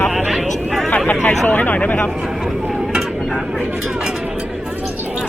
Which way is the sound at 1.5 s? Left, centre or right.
Left.